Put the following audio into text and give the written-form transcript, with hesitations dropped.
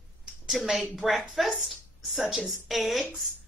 To make breakfast, such as eggs,